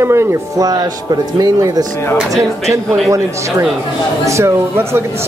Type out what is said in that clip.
Camera and your flash, but it's mainly this 10.1 inch screen. So let's look at the